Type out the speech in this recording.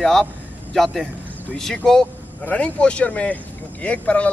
आप जाते हैं। तो इसी को रनिंग पोस्चर में, क्योंकि एक पैरेलल।